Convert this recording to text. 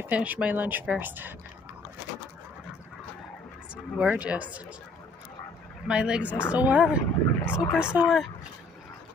Finish my lunch first. It's gorgeous. My legs are sore, super sore.